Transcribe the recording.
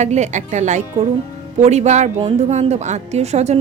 লাগলে একটা লাইক করুন, পরিবার, বন্ধুবান্ধব, আত্মীয় স্বজন।